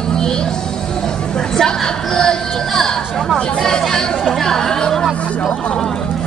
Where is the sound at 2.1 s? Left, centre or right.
Centre.